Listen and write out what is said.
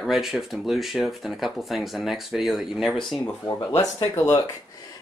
Redshift and Blueshift and a couple things in the next video that you've never seen before. But let's take a look